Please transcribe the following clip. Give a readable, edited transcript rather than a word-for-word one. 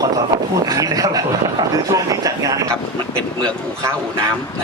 ขอถอนคำพูดนี้นะครับผม คือช่วงที่จัดงาน ครับมันเป็นเมืองอู่ข้าวอู่น้ำ